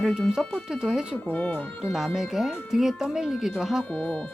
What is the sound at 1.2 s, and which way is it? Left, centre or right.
Speech, left.